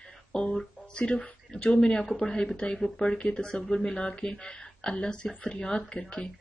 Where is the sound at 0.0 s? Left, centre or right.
Left.